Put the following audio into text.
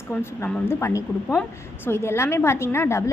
Discounts நம்ம வந்து பண்ணி கொடுப்போம். ஸோ இது எல்லாமே பார்த்தீங்கன்னா டபுள்.